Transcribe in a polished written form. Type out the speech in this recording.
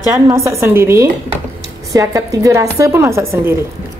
Belacan masak sendiri. Siakap tiga rasa pun masak sendiri.